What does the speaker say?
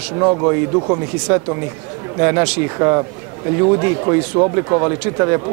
Mnogo i duhovnih i svetovnih naših ljudi koji su oblikovali čitave.